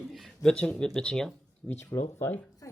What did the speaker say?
몇 층, 몇 층이야? Which floor? 5?